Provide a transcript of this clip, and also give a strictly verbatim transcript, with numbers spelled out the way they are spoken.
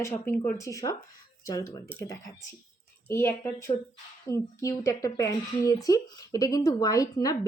Shopping করছি সব, চলো তোমাদেরকে দেখাচ্ছি। এই একটা ছোট কিউট একটা প্যান্ট নিয়েছি, এটা কিন্তু হোয়াইট না।